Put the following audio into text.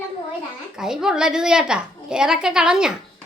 കൈ പൊള്ളരുത് കേട്ടാ. ഏറൊക്കെ കളഞ്ഞ.